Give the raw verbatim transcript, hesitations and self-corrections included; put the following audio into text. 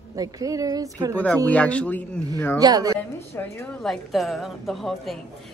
Like creators, people that we actually know. Yeah, let me show you like the the whole thing.